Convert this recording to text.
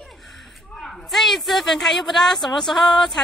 这一次分开又不知道什么时候才。